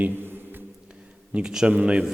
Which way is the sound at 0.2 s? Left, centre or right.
Right.